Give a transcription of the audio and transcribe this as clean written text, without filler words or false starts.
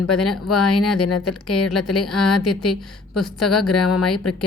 9-ന് വായനാ ദിനത്തിൽ കേരളത്തിലെ ആദ്യത്തെ പുസ്തക ഗ്രാമമായി.